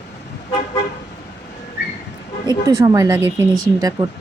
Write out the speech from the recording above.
একটু সময় লাগে ফিনিশিংটা করতে।